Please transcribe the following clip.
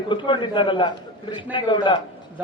ಕುತ್ಕೊಂಡಿದ್ದಾರಲ್ಲ Krishnegowda.